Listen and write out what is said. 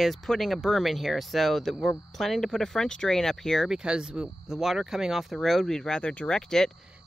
Is putting a berm in here. So that we're planning to put a French drain up here because the water coming off the road, we'd rather direct it.